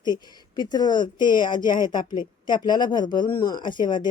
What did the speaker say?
ते पितृ ते जे आहेत आपले, ते आपल्याला भरभरून आशीर्वाद.